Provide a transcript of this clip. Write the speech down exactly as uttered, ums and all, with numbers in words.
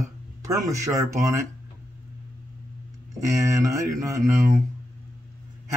Perma-Sharp on it, and I do not know.